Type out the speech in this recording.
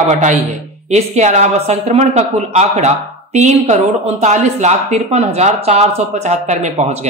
गिरावट आई है। इसके अलावा संक्रमण का कुल आंकड़ा 3,39,53,475 में पहुंच गया।